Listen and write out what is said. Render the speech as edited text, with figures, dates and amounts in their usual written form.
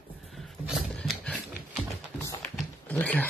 Look how